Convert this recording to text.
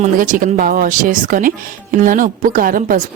ముందుగా చికెన్ బాగా వాష్ చేసుకొని ఇందులోనే ఉప్పు, కారం, పసుపు.